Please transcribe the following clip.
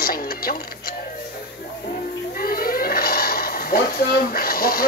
Thank you. What